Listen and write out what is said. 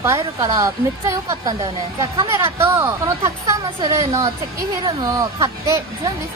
映えるからめっちゃ良かったんだよね。じゃあカメラとこのたくさんの種類のチェキフィルムを買って準備し